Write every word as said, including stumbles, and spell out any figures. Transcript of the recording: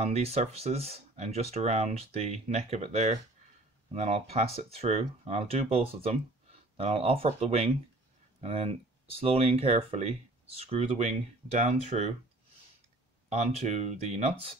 On these surfaces and just around the neck of it there, and then I'll pass it through, and I'll do both of them. Then I'll offer up the wing and then slowly and carefully screw the wing down through onto the nuts.